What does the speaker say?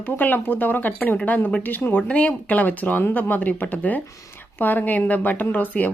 பூக்கள்லாம் பூத்தவரம் கட் பண்ணி விட்டுட்டா இந்த பிரிட்டிஷ் உடனே கிளை வச்சிரும், அந்த மாதிரிப்பட்டது. பாருங்கள், இந்த பட்டன் ரோஸ்.